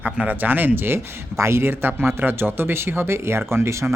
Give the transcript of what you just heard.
আপনারা জানেন যে বাইরের তাপমাত্রা যত বেশি হবে এয়ার কন্ডিশন।